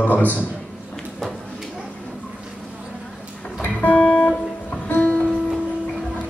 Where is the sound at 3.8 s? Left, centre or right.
Left.